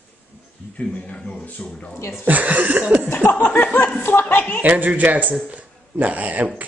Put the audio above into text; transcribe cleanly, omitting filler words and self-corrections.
You two may not know what a silver dollar Yes, looks like. Silver dollar looks like. Andrew Jackson. No, I'm.